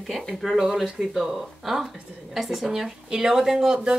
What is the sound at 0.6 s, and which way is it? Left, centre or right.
A woman's voice, centre.